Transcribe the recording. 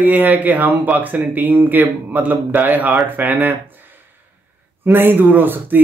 ये है कि हम पाकिस्तानी टीम के मतलब die hard fan हैं, नहीं दूर हो सकती।